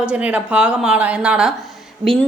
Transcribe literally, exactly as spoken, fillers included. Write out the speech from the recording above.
ഗൂഢാലോചനയുടെ ഭാഗമാണ് എന്നാണ്.